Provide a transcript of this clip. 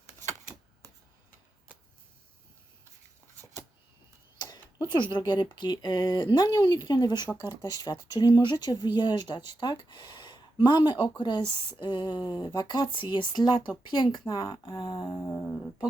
No cóż, drogie rybki, na nieunikniony wyszła karta świat, czyli możecie wyjeżdżać, tak? Mamy okres wakacji, jest lato, piękna pogoda.